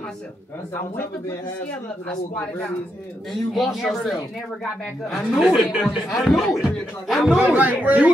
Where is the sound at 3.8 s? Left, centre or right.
Centre.